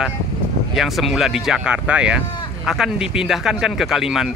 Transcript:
Yang semula di Jakarta ya, akan dipindahkan kan ke Kalimantan.